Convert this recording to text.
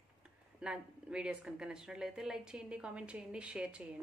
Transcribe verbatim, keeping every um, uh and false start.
నా వీడియోస్ కనుక నచ్చినట్లయితే లైక్ చేయండి, కామెంట్ చేయండి, షేర్ చేయండి.